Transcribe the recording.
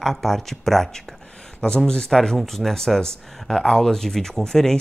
A parte prática. Nós vamos estar juntos nessas aulas de videoconferência.